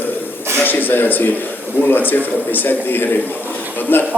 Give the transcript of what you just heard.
В нашій заявці була цифра 52 гривні. Однак